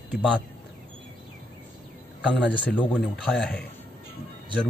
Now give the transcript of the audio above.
की बात कंगना जैसे लोगों ने उठाया है। जरूर।